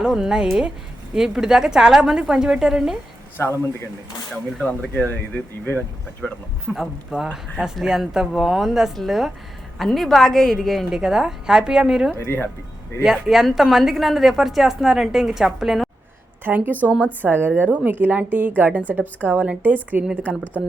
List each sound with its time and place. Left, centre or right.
0.0 s a woman's voice: centre
4.6 s speech: centre
6.2 s a woman's voice: centre
12.1 s speech: left
13.0 s a woman's voice: centre
16.4 s a woman's voice: right